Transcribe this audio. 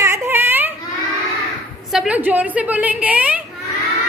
याद है? सब लोग जोर से बोलेंगे।